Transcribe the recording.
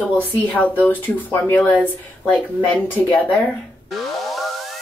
So we'll see how those two formulas like mend together.